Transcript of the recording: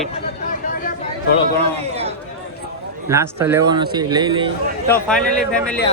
થોડો ઘણો નાસ્તો લેવાનો છે, લઈ લઈએ. તો ફાઇનલી ફેમિલી.